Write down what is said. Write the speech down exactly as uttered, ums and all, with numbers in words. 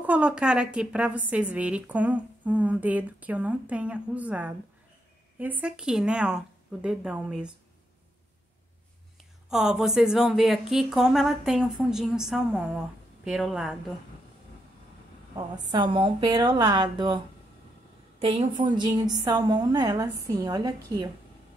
Vou colocar aqui pra vocês verem com um dedo que eu não tenha usado. Esse aqui, né, ó, o dedão mesmo. Ó, vocês vão ver aqui como ela tem um fundinho salmão, ó, perolado. Ó, salmão perolado, ó. Tem um fundinho de salmão nela, assim, olha aqui, ó.